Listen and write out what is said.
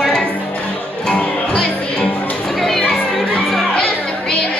Pussy. Okay, your students are Just a friend.